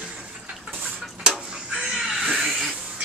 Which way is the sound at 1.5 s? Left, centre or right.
Centre.